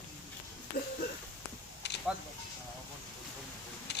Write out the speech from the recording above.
பார்த்து.